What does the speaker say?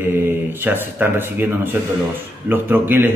Ya se están recibiendo, ¿no es cierto?, los troqueles.